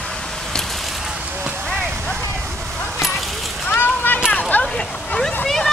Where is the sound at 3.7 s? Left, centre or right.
Left.